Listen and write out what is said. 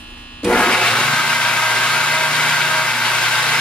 (no speech)